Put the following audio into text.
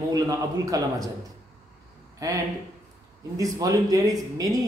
Maulana Abul Kalam Azad. And in this volume there is many